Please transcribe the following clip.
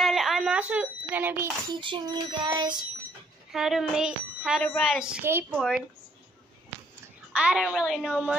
And I'm also going to be teaching you guys how to ride a skateboard. I don't really know much.